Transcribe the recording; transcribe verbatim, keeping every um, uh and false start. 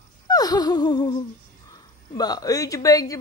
Bà y.